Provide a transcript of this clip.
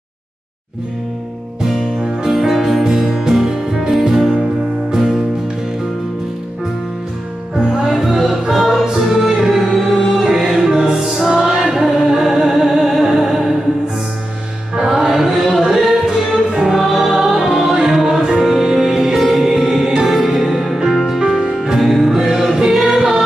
I will come to you in the silence. I will lift you from all your fear. You will hear.